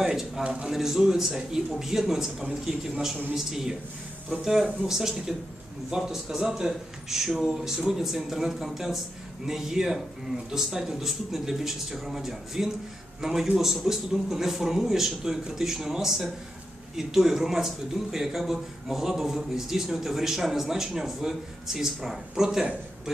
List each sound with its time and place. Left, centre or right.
0.0 s a man's voice: centre
4.8 s a man's voice: centre